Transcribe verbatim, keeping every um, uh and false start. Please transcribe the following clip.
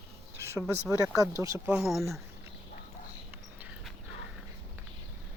Що без буряка дуже погано.